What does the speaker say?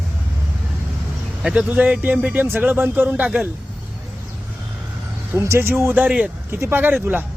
नाही तर तुझं ATM BTM सगळं बंद करून टाकल. तुमचे जीव उदारी आहेत. किती पगार आहे तुला?